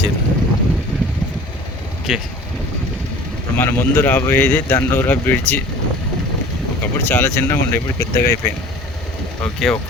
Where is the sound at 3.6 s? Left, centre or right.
Left.